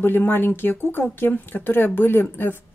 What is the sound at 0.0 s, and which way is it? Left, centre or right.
Speech, left.